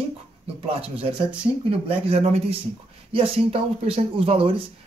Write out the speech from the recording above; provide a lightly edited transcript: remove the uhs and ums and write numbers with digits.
No Platinum 0,75 e no Black 0,95. E assim estão os valores.